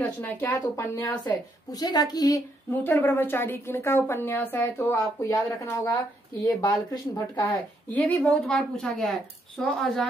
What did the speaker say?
रचना क्या है? तो उपन्यास है। पूछेगा कि नूतन ब्रह्मचारी किनका उपन्यास है, तो आपको याद रखना होगा कि ये बालकृष्ण भट्ट का है। ये भी बहुत बार पूछा गया है। 100।